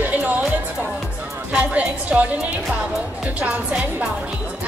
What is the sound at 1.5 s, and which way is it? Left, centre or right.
A woman's voice, centre.